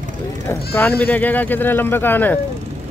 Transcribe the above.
कान भी देखेगा कितने लंबे कान है।